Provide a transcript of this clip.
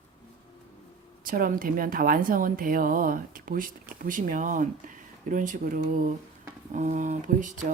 처럼 되면 다 완성은 돼요. 이렇게 보시면 이런 식으로 보이시죠?